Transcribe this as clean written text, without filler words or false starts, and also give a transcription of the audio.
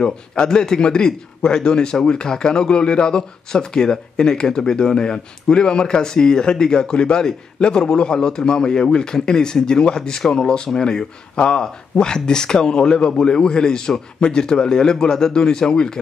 Atletico Madrid waxay doonaysaa wiilka Hakanoglu la yiraahdo safkeeda inay keento bay doonayaan. Weliba markaasi xidiga Koulibaly, Liverpool waxaa loo tilmaamaya wiilkan inaysan jirin wax discount loo sameynayo. Wax discount oo Liverpool ay u helayso ma jirto baa leeyahay. Liverpool haddaad doonaysaan wiilkan.